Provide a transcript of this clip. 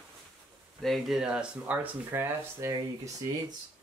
They did some arts and crafts there, you can see. It's